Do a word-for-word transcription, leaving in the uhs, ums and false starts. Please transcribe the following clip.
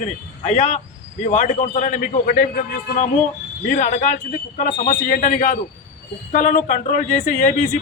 అయ్యా, మీ ward councillor అని మీకు ఒకటే విజ్ఞప్తి చేస్తున్నాము. మీరు అడగాల్సింది కుక్కల సమస్య ఏంటని కాదు, కుక్కలను కంట్రోల్ చేసే ఏబీసీ.